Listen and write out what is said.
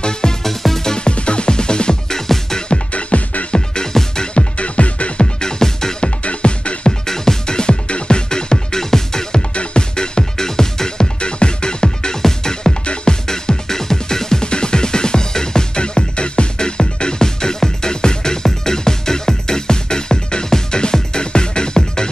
(no speech)